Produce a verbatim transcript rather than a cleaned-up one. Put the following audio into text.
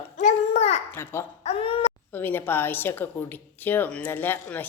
അപ്പോൾ അപ്പോൾ പിന്നെ പായസമൊക്കെ കുടിച്ച് നല്ല.